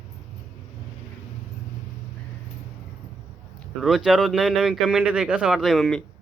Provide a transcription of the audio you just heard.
रोजच्या रोज नवीन नवीन कमेंट येते, कसं वाटतंय मम्मी?